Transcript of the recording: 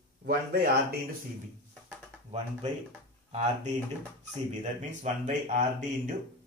1 by RD into CB, 1 by RD into CB. That means 1 by RD into